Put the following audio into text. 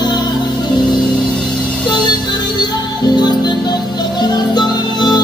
Estoy perdiendo este tonto corazón.